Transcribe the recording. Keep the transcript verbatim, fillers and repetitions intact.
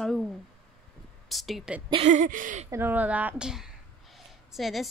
So stupid and all of that. So this.